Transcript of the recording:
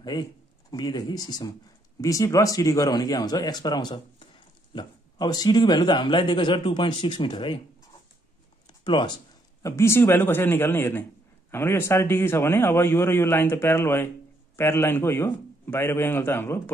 है। बीदेखि सीसम्म BC plus CD गऱ्यो भने के आउँछ? एक्स बार आउँछ। ल, अब सिडीको भ्यालु त हामीलाई दिएको छ 2.6 मिटर है, प्लस बीसीको भ्यालु कसरी निकाल्ने हेर्ने। हाम्रो यो 60 डिग्री छ भने अब यो र यो लाइन त प्यारल भए, प्यारल लाइनको यो बाहिरको एङ्गल त हाम्रो।